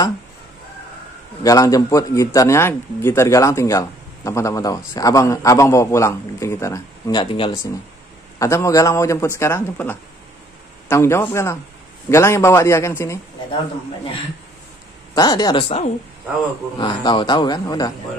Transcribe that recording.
Galang jemput gitarnya, gitar Galang tinggal. Tanpa tahu. Abang bawa pulang gitarnya. Enggak tinggal di sini. Atau mau Galang mau jemput sekarang, jemputlah. Tanggung jawab Galang. Galang yang bawa dia kan sini. Nggak tahu tempatnya. Tak, dia harus tahu. Tahu aku. Nah, tahu kan? Udah.